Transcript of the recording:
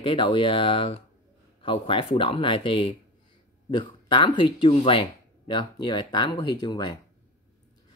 Cái đội Hội khỏe Phù Đổng này thì được 8 huy chương vàng, được không? Như vậy 8 có huy chương vàng.